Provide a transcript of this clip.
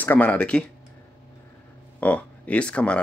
Esse camarada aqui, ó, esse camarada.